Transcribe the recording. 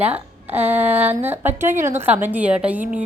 അന്ന് പറ്റുമെങ്കിൽ ഒന്ന് കമൻറ്റ് ചെയ്യുക കേട്ടോ. ഈ മീൻ.